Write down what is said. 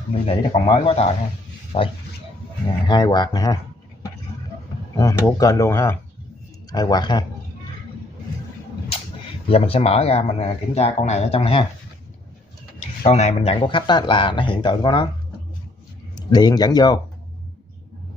Ly nỉ là còn mới quá trời ha. Đây, hai quạt nè ha, bốn kênh luôn ha, hai quạt ha. Giờ mình sẽ mở ra mình kiểm tra con này ở trong này ha. Con này mình nhận của khách á, là nó hiện tượng của nó điện dẫn vô.